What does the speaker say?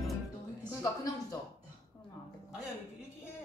그러니까 그냥 주죠. 그러면 안 돼. 아니야, 이렇게 해.